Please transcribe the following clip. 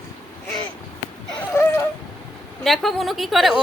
দেখো বুনু কি করে।